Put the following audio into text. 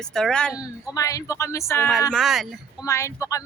Restaurant. Kumain po kami sa Ang mahal-mahal. Kumain po kami.